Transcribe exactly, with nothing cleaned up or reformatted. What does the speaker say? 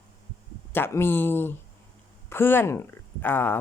จะมี เพื่อนเออ